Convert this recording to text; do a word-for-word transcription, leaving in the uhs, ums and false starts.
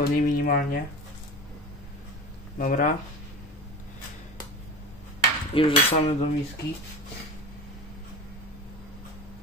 Minimalnie. Dobra. I wrzucamy do miski.